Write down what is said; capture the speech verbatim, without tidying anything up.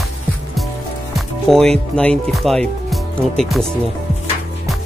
zero point nine five ang thickness niya.